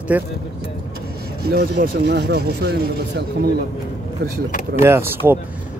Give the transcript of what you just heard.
Iloji boricha narxroq bo'lsa, endi bir sal qimillab tirishilib turadi. Yaxshi, xo'p.